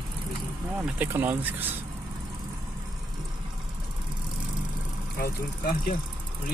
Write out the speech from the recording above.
Ah, mas tá econômicos. Olha o carro aqui, ó.